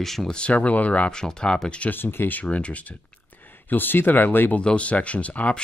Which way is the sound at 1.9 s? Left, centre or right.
Left.